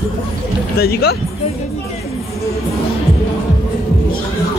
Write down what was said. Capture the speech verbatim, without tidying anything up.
T'as dit quoi?